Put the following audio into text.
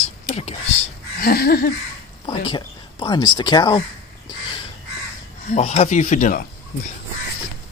There it goes. Bye, bye, Mr. Cow. I'll have you for dinner.